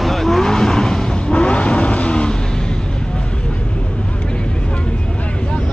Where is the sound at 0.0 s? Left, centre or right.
Centre.